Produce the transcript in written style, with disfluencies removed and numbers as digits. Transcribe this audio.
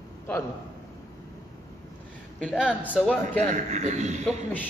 قانون. الآن سواء كان الحكم.